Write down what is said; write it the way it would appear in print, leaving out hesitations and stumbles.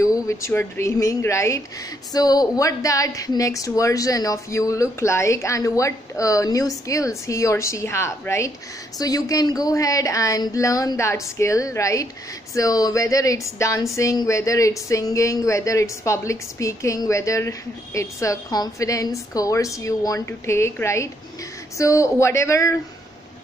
Which you are dreaming, right? So what that next version of you look like and what new skills he or she have, right? So you can go ahead and learn that skill, right? So whether it's dancing, whether it's singing, whether it's public speaking, whether it's a confidence course you want to take, right? So whatever.